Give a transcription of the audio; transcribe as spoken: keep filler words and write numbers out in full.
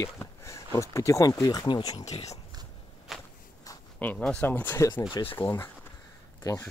Ехали. Просто потихоньку ехать не очень интересно. Не, ну а самая интересная часть склона, конечно.